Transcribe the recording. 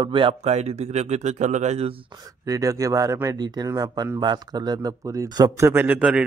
भी आपका आईडी दिख रही होगी। तो चलो गाइस उस रेडियो के बारे में डिटेल में अपन बात कर लेते हैं पूरी। सबसे पहले तो।